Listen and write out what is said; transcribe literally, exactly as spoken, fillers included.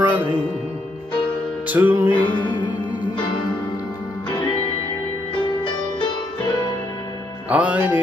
Running to me. I